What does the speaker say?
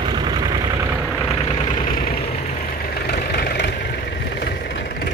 (no speech)